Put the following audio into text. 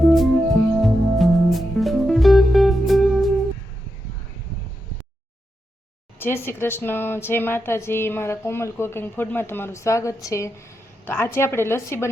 જય શ્રી કૃષ્ણ, જય માતાજી. મારા કોમલ કુકિંગ ફૂડમાં તમારું સ્વાગત છે. તો આજે આપણે લસ્સી.